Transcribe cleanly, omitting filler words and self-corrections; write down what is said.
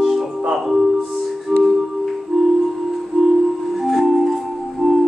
Of bubbles.